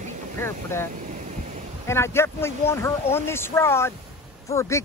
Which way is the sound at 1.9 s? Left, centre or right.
Centre.